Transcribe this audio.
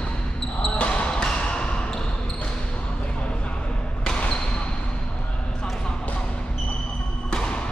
33。